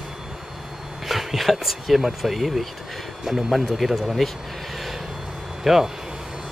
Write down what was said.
Hier hat sich jemand verewigt. Mann, oh Mann, so geht das aber nicht. Ja.